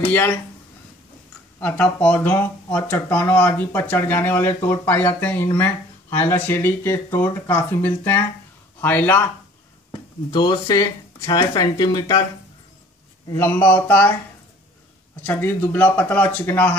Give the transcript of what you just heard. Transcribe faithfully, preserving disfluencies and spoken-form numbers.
Real अथवा पौधों और चट्टानों आदि पर चढ़ जाने वाले टोड पाए जाते हैं। इनमें हाइला श्रेणी के टोड काफ़ी मिलते हैं। हाइला दो से छः सेंटीमीटर लंबा होता है। शरीर दुबला पतला और चिकना।